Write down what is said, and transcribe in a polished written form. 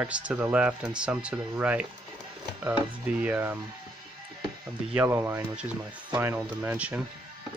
To the left and some to the right of the yellow line, which is my final dimension.